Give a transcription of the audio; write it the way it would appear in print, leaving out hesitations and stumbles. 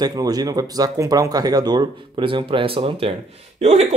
Tecnologia, não vai precisar comprar um carregador, por exemplo, para essa lanterna. Eu recomendo.